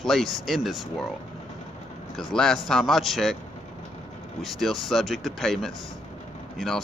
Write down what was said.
Place in this world. Because last time I checked, we still subject to payments. You know what I'm